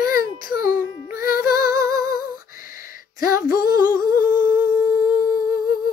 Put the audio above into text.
Invento un nuevo tabú.